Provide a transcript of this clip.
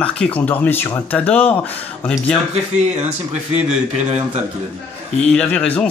Marqué qu'on dormait sur un tas d'or. On est bien. C'est un préfet, un ancien préfet des Pyrénées-Orientales qui l'a dit. Et il avait raison.